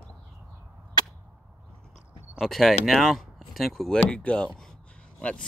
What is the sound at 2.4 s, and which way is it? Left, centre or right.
Speech, centre.